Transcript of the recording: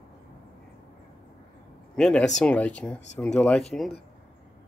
Merece um like, né? Se não deu like ainda.